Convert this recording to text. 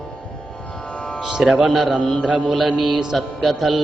శ్రవణరంధ్రములని సత్కథల్.